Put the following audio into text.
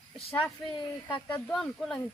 সাফি কাকা দোয়ান করলাম।